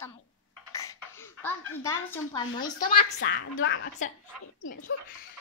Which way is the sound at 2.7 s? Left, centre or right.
Left.